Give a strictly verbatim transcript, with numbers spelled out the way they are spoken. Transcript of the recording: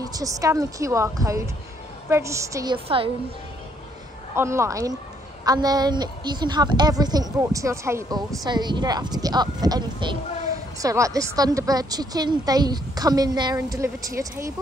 To scan the Q R code, register your phone online, and then you can have everything brought to your table, so you don't have to get up for anything. So like this Thunderbird chicken, they come in there and deliver to your table.